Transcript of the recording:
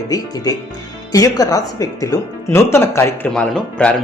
ఇదే. ఈ యొక్క రాశి వ్యక్తులు నూతన కార్యక్రమాలను ప్రారంభించారు.